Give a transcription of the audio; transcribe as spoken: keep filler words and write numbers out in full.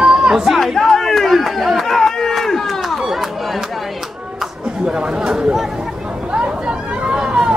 Così! Dai, dai! Dai!